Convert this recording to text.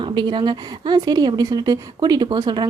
அப்படிங்கிறாங்க. ஆ சரி அப்படின்னு சொல்லிட்டு கூட்டிகிட்டு போக சொல்கிறாங்க.